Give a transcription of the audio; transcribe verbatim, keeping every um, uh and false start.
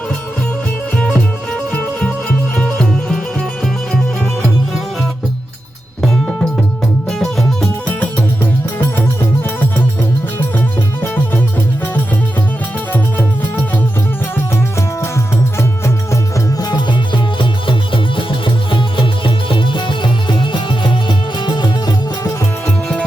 (no speech)